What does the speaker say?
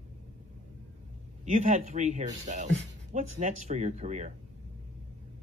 You've had three hairstyles. What's next for your career?